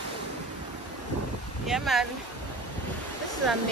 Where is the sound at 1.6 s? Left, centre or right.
Centre.